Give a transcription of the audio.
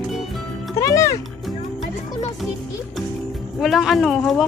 Tara na. Sabi ko na city. Walang ano, hawak.